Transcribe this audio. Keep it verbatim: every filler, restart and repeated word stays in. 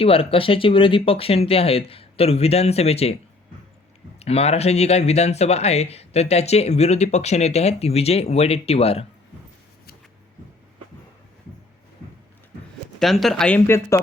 कशाचे विरोधी पक्षनेते आहेत? तर विधानसभेचे. महाराष्ट्राची जी काय विधानसभा आहे तर त्याचे विरोधी पक्षनेते आहेत विजय वडेट्टीवार. त्यानंतर I am P एक.